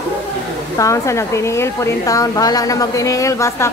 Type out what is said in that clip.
Taon sa nagtiniil po rin taon. Bahala na magtiniil basta.